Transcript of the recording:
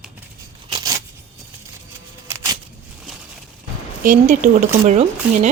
എന്തിട്ട് കൊടുക്കുമ്പോഴും ഇങ്ങനെ.